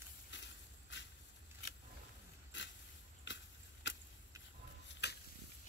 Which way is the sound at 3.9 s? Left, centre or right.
Left.